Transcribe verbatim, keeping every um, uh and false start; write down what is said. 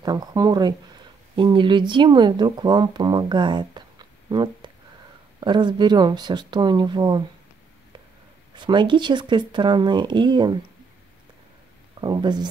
Там хмурый и нелюдимый, вдруг вам помогает. Вот разберемся, что у него с магической стороны и как бы с